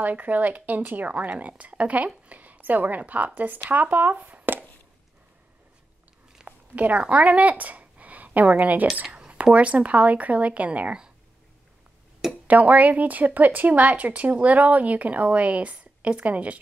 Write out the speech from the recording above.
Polycrylic into your ornament, okay? So we're gonna pop this top off, get our ornament, and we're gonna just pour some polycrylic in there. Don't worry if you put too much or too little, you can always, it's gonna just